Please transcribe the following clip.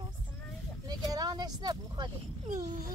نگرانش نبو خاله.